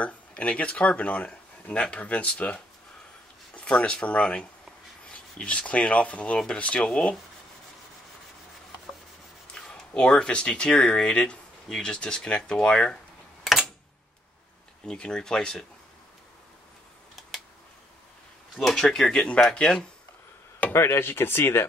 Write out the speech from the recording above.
And it gets carbon on it, and that prevents the furnace from running. You just clean it off with a little bit of steel wool, or if it's deteriorated, you just disconnect the wire and you can replace it. It's a little trickier getting back in. Alright, as you can see, that